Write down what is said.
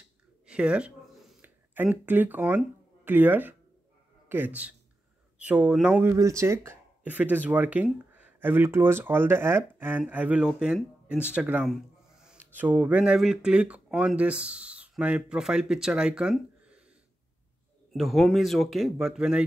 here and click on clear cache. So now we will check if it is working. I will close all the app and I will open Instagram. So when I will click on this my profile picture icon, the home is okay, but when I